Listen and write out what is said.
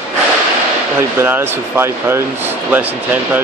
Like bananas for £5, less than £10.